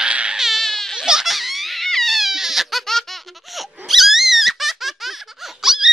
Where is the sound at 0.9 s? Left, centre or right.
Centre.